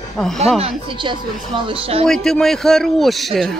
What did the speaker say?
Ага. Банан сейчас вот с малышами. Ой, ты мои хорошие.